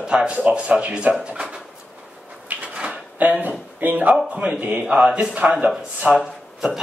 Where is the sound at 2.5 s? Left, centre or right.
Right.